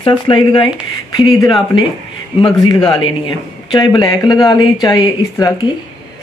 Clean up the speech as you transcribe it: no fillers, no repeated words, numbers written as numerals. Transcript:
तरह सिलाई लगाएं, फिर इधर आपने मगजी लगा लेनी है, चाहे ब्लैक लगा लें चाहे इस तरह की।